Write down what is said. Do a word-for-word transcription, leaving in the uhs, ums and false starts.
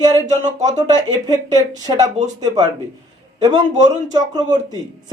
জন্য কতটা এফেক্টেড সেটা বুঝতে পারবে। এবং বরুণ চক্রবর্তী।